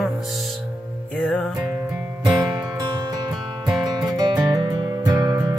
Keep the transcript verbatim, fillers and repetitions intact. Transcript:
Yeah.